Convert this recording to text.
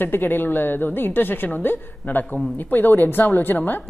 செட்டுக்கு இடையில உள்ள இது வந்து இன்டர்செக்ஷன் வந்து நடக்கும். இப்போ இதை ஒரு எக்ஸாம்பிள் வச்சு நம்ம.